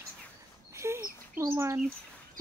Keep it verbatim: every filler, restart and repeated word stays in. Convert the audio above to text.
เมื่อวาน